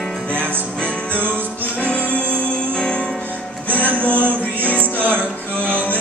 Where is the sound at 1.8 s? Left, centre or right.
Left.